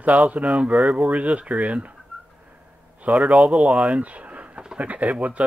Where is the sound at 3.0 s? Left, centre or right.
Right.